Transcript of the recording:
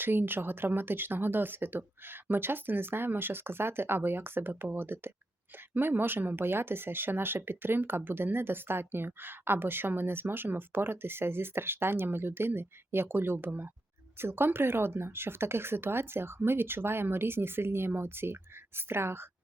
Чи іншого травматичного досвіду, ми часто не знаємо, що сказати або як себе поводити. Ми можемо боятися, що наша підтримка буде недостатньою або що ми не зможемо впоратися зі стражданнями людини, яку любимо. Цілком природно, що в таких ситуаціях ми відчуваємо різні сильні емоції: страх,